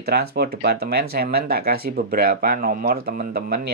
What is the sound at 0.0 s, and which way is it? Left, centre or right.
Speech, right.